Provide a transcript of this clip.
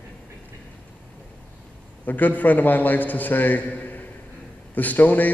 A good friend of mine likes to say, the Stone Age.